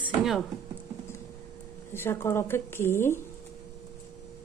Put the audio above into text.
Assim, ó. Já coloca aqui.